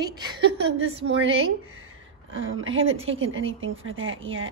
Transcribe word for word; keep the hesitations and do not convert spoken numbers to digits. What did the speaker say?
This morning. Um, I haven't taken anything for that yet.